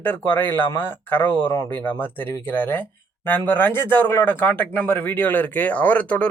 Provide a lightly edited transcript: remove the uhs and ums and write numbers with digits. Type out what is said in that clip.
Litre குறை இல்லாமல் கறவை வரும் அப்படின்ற மாதிரி தெரிவிக்கிறாரு. நண்பர் ரஞ்சித் அவர்களோட கான்டாக்ட் நம்பர் வீடியோவில் இருக்குது. அவரை தொடர்பு.